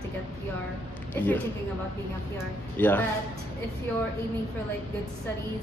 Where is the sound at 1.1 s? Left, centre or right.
Centre.